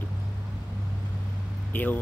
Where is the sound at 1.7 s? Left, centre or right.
Left.